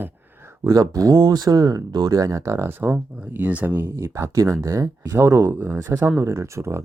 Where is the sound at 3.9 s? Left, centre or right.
Right.